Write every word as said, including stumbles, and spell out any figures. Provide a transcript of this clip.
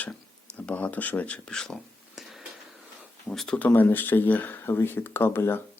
Набагато швидше пішло. Ось тут у мене ще є вихід кабеля.